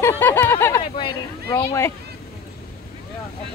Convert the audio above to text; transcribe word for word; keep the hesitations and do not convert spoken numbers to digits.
Wrong way, Brady. Wrong way.